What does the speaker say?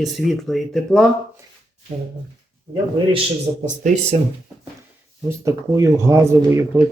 Світла і тепла, я вирішив запастися ось такою газовою плитою.